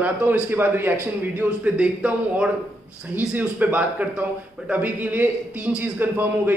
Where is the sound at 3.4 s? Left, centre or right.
Right.